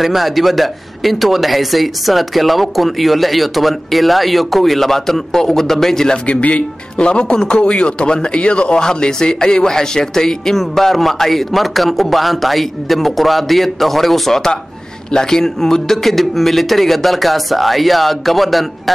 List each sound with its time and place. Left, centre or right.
0.0 s speech: centre
6.2 s a man's voice: left; by 18.7 s centre